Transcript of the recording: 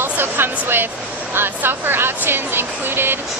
Also comes with software options included.